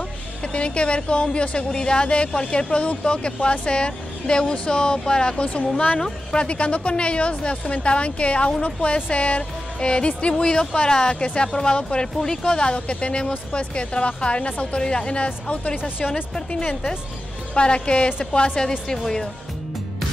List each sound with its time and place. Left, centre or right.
0.4 s a woman's voice: left
16.3 s a woman's voice: centre